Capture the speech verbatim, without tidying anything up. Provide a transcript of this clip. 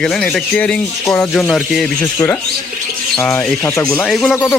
গেলেন, এটা কেয়ারিং করার জন্য আর কি, বিশেষ করে এই খাঁচাগুলো। এগুলো কত?